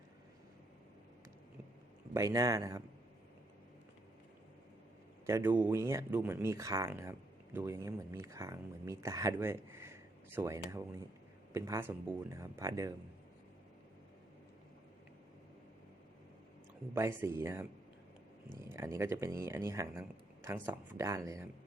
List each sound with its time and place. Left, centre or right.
2.1 s speech: centre
5.2 s speech: centre
16.9 s speech: centre
18.7 s speech: centre